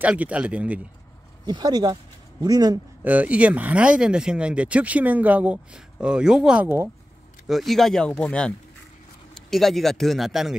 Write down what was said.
짧게 잘라야 되는 거지. 이파리가 우리는 이게 많아야 된다 생각인데 적심한 거하고 요거하고 이 가지하고 보면 이 가지가 더 낫다는 거지.